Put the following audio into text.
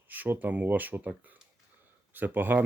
Що там у вас, що так все погано?